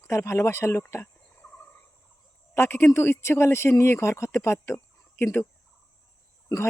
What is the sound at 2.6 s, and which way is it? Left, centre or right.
Speech, left.